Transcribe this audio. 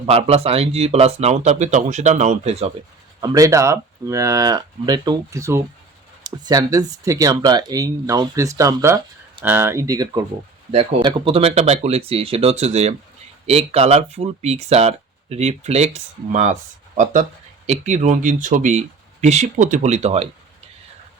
Verb plus ing plus noun থাকবে, তখন সেটা নাউন ফ্রেজ হবে। আমরা একটু কিছু সেন্টেন্স থেকে আমরা এই নাউন ফ্রেজটা আমরা ইন্ডিকেট করব। দেখো দেখো, প্রথমে একটা বাক্য লিখছি, সেটা হচ্ছে যে, "A colourful picture reflects much", অর্থাৎ একটি রঙিন ছবি বেশি প্রতিফলিত হয়।